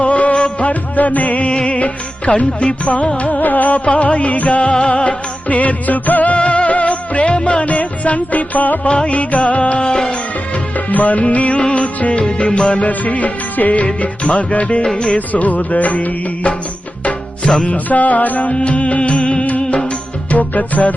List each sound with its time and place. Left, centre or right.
0.0 s music: left
6.3 s music: left
10.8 s music: left
12.2 s music: left
12.7 s music: left
14.9 s music: left
15.3 s music: left
17.5 s music: left
17.8 s music: left
18.5 s music: left